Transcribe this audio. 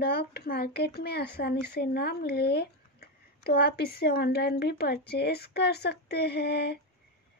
Product market में आसानी से ना मिले तो आप इसे ऑनलाइन भी परचेज़ कर सकते हैं।